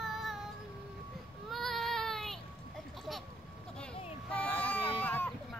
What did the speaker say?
Patrick.